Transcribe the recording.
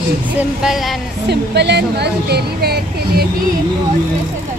Simple and simple and मस्त, daily wear के लिए भी ये बहुत।